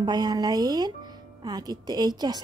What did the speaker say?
Yang lain, kita adjust.